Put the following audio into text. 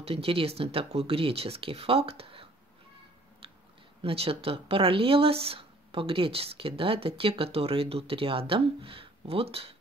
Вот интересный такой греческий факт. Значит, параллелос по-гречески, да, это те, которые идут рядом. Вот.